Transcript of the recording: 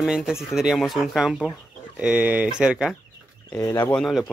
Si tendríamos un campo cerca, el abono lo